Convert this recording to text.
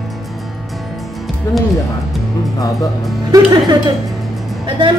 Ano yung lahat? Ang haba ah. Madami.